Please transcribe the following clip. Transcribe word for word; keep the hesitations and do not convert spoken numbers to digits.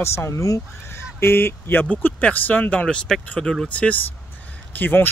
En nous. Et il y a beaucoup de personnes dans le spectre de l'autisme qui vont